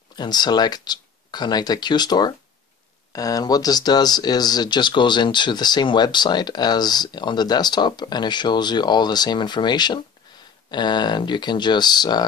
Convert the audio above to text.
and select Connect at QStore. And what this does is it just goes into the same website as on the desktop, and it shows you all the same information. And you can just